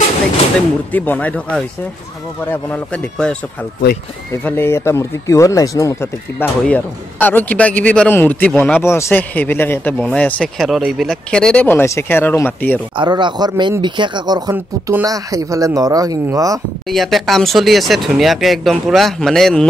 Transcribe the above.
গোটেই মূৰ্তি বনাই থকা হৈছে, চাব পাৰে আপোনালোকে, দেখুৱাই আছো ভালকৈ। এইফালে এটা মূৰ্তি কিহৰ নাইছিনো, মুঠতে কিবা হয় আৰু কিবা কিবি বাৰু মূৰ্তি বনাব আছে, সেইবিলাক ইয়াতে বনাই আছে। খেৰৰ, এইবিলাক খেৰেৰে বনাইছে, খেৰ আৰু মাটি। আৰু ৰাসৰ মেইন বিশেষ আকৰ্ষণ পুতুনা, এইফালে নৰসিংহ। ইয়াতে কাম চলি আছে ধুনীয়াকে একদম পুৰা মানে।